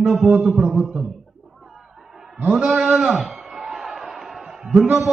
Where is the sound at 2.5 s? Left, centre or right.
Right.